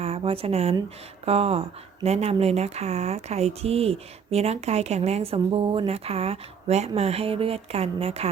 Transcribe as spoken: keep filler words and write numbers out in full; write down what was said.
เพราะฉะนั้นก็แนะนำเลยนะคะ ใครที่มีร่างกายแข็งแรงสมบูรณ์นะคะ แวะมาให้เลือดกันนะคะ